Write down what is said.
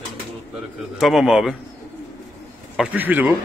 Bulutları kırdı. Tamam abi. Açmış mıydı bu?